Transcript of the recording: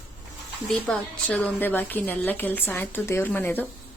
ದೀಪ ಹಚ್ಚೋದೊಂದೇ ಬಾಕಿ, ಇನ್ನೆಲ್ಲ ಕೆಲಸ ಆಯಿತು ದೇವ್ರ ಮನೆದು.